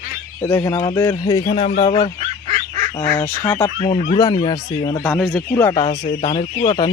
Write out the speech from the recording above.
এ দেখেন আমাদের এইখানে আমরা আবার 7-8 মণ গুঁড়া নিয়ে আসছি, মানে ধানের যে কুড়াটা আছে, ধানের কুড়াটা।